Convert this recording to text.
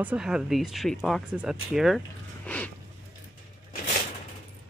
Also have these treat boxes up here.